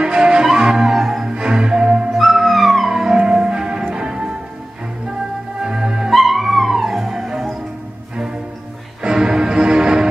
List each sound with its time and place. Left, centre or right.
0.0 s music: right
1.3 s music: right
2.1 s music: centre
2.9 s music: centre
5.6 s music: centre
6.1 s music: centre
9.0 s music: centre